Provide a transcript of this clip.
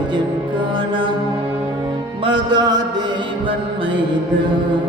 காணா மகாதேவன் மைந்தா.